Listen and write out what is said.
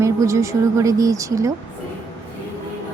পুজো শুরু করে দিয়েছিল।